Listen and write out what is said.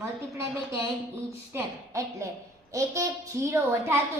Multiply by 10 each step, એટલે એક એક જીરો વધારતું.